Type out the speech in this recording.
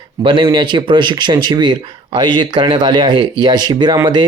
बनविण्याचे प्रशिक्षण शिबिर आयोजित करण्यात आले आहे. या शिबिरामध्ये.